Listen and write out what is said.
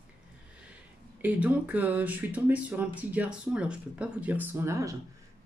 Et donc, je suis tombée sur un petit garçon, alors je peux pas vous dire son âge.